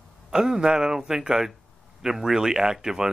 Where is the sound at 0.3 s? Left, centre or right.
Centre.